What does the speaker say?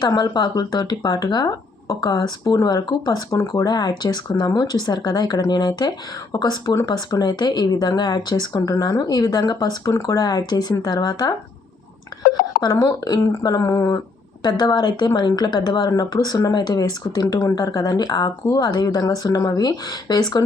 తమలపాకులతోటి పాటుగా ఒక స్పూన్ వరకు పసుపును కూడా యాడ్ చేసుకుందాము. చూసారు కదా, ఇక్కడ నేనైతే ఒక స్పూన్ పసుపునైతే ఈ విధంగా యాడ్ చేసుకుంటున్నాను. ఈ విధంగా పసుపును కూడా యాడ్ చేసిన తర్వాత మనము పెద్దవారైతే మన ఇంట్లో పెద్దవారు ఉన్నప్పుడు సున్నం అయితే వేసుకు తింటూ ఉంటారు కదండి. ఆకు అదేవిధంగా సున్నం అవి వేసుకొని.